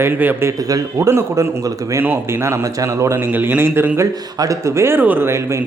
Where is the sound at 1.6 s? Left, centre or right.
Right.